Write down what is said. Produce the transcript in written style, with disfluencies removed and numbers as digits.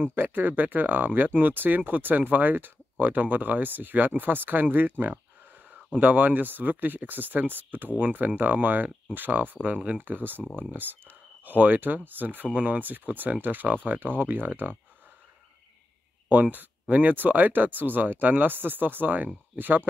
Bettelarm. Wir hatten nur 10% Wald, heute haben wir 30. Wir hatten fast kein Wild mehr. Und da waren das wirklich existenzbedrohend, wenn da mal ein Schaf oder ein Rind gerissen worden ist. Heute sind 95% der Schafhalter Hobbyhalter. Und wenn ihr zu alt dazu seid, dann lasst es doch sein. Ich habe